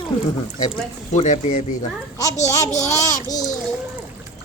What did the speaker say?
Happy พูด happy happy ก่อน Happy happy happy.